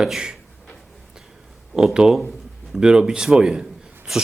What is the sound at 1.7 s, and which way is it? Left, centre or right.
A man's voice, centre.